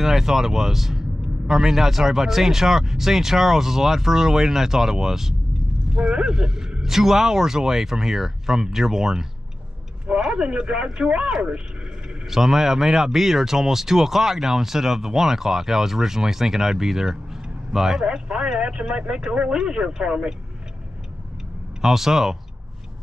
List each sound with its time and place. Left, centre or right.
0.0 s speech: centre; by 11.3 s right
12.3 s speech: centre
18.0 s speech: centre
21.8 s speech: centre